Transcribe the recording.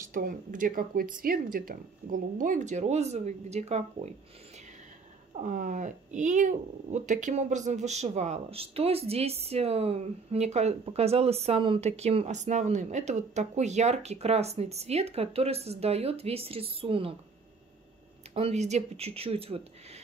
Что где какой цвет, где там голубой, где розовый, где какой. И вот таким образом вышивала. Что здесь мне показалось самым таким основным? Это вот такой яркий красный цвет, который создает весь рисунок. Он везде по чуть-чуть вот.